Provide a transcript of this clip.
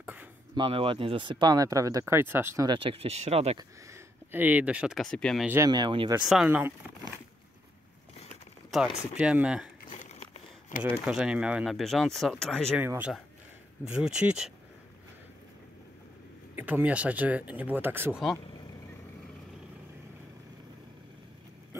Mamy ładnie zasypane prawie do końca, sznureczek przez środek i do środka sypiemy ziemię uniwersalną. Tak sypiemy, żeby korzenie miały na bieżąco. Trochę ziemi może wrzucić i pomieszać, żeby nie było tak sucho.